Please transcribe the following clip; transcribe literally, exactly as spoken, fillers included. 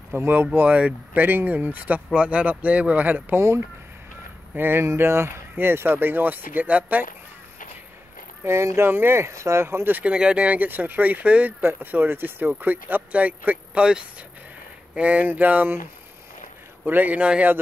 From Worldwide Betting and stuff like that up there where I had it pawned. And uh, yeah, so it'd be nice to get that back. And um, yeah, so I'm just gonna go down and get some free food, but I thought I'd just do a quick update, quick post, and um, we'll let you know how the